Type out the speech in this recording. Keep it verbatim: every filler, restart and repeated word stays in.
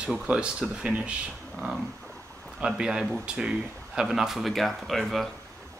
Till close to the finish, um, I'd be able to have enough of a gap over.